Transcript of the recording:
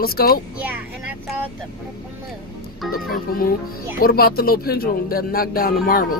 Telescope? Yeah, and I saw the purple moon. The purple moon? Yeah. What about the little pendulum that knocked down the marbles?